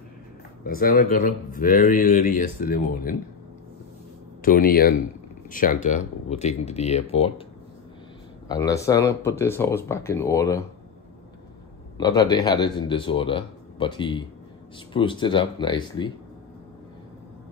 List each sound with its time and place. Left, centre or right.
0.7 s speech: left
4.4 s speech: left
8.5 s speech: centre
12.0 s speech: centre